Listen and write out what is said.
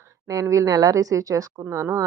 నేను వీళ్ళని ఎలా రిసీవ్ చేసుకున్నాను.